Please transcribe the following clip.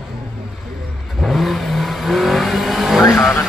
Hi, Harlan.